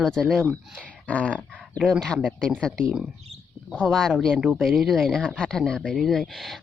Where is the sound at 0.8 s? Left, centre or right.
Left.